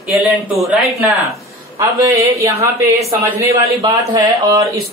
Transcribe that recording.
ln 2, right ना। अब यहाँ पे समझने वाली बात है और इस।